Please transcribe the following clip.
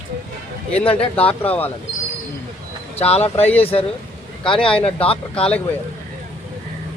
ఏంటంటే డాక్టర్ అవ్వాలని చాలా ట్రై చేశారు, కానీ ఆయన డాక్టర్ కాలేకపోయారు.